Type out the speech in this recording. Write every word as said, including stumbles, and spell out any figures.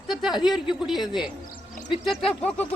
ரத்தத்தை அதிகரிக்கக்கூடியது, பித்தத்தை போக்கக்கூடிய.